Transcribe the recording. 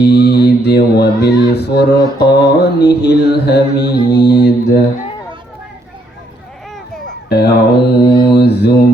وبالفرقانه الحميد. أعوذ.